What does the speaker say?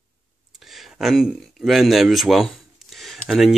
And round there as well. And then